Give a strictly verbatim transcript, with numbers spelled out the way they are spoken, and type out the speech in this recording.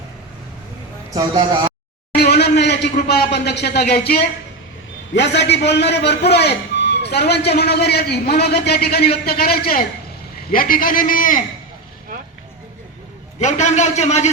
चौदा दहा. होणार नाही याची कृपा आपण दक्षता घ्यायची आहे. यासाठी बोलणारे भरपूर आहेत. सर्वांचे मनोगत या मनोगत या ठिकाणी व्यक्त करायचे आहेत. या ठिकाणी मी देवठाणगावचे माजी.